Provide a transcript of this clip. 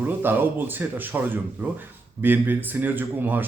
তারাও বলছে এটা ষড়যন্ত্র। বিএনপির সিনিয়র যুগ্ম।